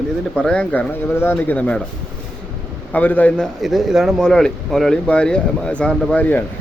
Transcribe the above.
ഇതിന് പറയാൻ കാരണം ഇവരിതാ നിൽക്കുന്ന മേഡം, അവരിതാ ഇന്ന് ഇതാണ് മുതലാളിയും ഭാര്യ, സാറിന്റെ ഭാര്യയാണ്.